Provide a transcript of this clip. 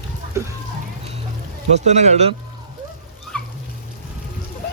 मस्त आहे ना गार्डन?